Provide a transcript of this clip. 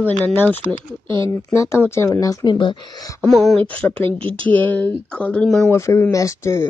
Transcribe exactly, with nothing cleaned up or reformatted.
An announcement, and it's not that much of an announcement, but I'm gonna only start playing G T A Call of Duty Modern Warfare Remastered.